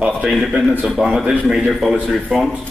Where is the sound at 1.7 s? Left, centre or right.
Centre.